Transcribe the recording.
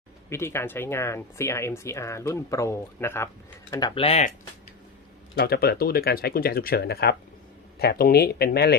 วิธีการใช้งาน CRMCR รุ่น Pro นะครับ อันดับแรก เราจะเปิดตู้โดยการใช้กุญแจฉุกเฉินนะครับ แถบตรงนี้เป็นแม่เหล็ก